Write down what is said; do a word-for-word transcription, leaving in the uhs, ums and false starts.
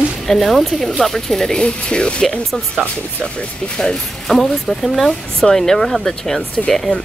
And now I'm taking this opportunity to get him some stocking stuffers because I'm always with him now, so I never have the chance to get him.